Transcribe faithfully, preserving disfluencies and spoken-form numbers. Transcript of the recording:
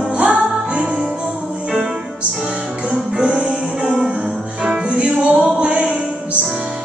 I'm with you always. Come rain or with you always.